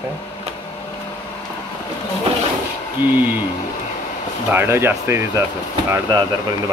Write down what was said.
की भाडं जास्त आहे त्याचं, असं 8-10 हजारपर्यंत.